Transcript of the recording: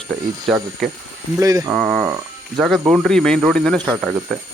ಈ ಜಾಗಕ್ಕೆ. ಕುಂಬಳ ಇದೆ. ಜಾಗದ ಬೌಂಡ್ರಿ ಮೇನ್ ರೋಡಿಂದನೇ ಸ್ಟಾರ್ಟ್ ಆಗುತ್ತೆ.